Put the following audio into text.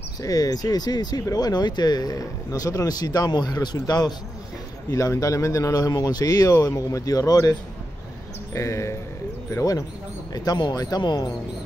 Sí, pero bueno, viste, nosotros necesitamos resultados y lamentablemente no los hemos conseguido, hemos cometido errores. Pero bueno, estamos.